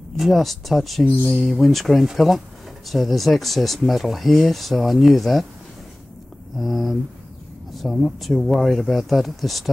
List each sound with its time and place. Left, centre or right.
0.2 s speech: centre
6.6 s speech: centre